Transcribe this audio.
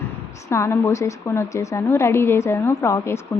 స్నానం పోసేసుకొని వచ్చేసాను, రెడీ చేశాను, ఫ్రాక్ వేసుకున్నాను.